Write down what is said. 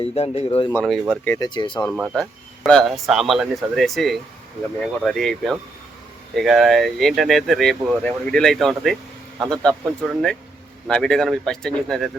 ఇదండి ఈరోజు మనం ఈ వర్క్ అయితే చేసాం అనమాట. ఇక్కడ సామాన్లన్నీ సదిరేసి ఇంకా మేము కూడా రెడీ అయిపోయాం. ఇక ఏంటనేది రేపటి వీడియోలో అయితే ఉంటుంది, అందరూ తప్పకుండా చూడండి. నా వీడియో కానీ మీరు ఫస్ట్ టైం చూసినట్లయితే.